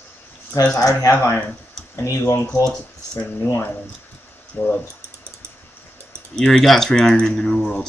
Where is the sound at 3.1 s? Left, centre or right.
Left.